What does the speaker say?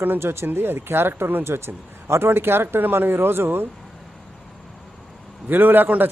నుంచి వచ్చింది? అది క్యారెక్టర్ నుంచి వచ్చింది. అటువంటి క్యారెక్టర్ని మనం ఈరోజు విలువ లేకుండా.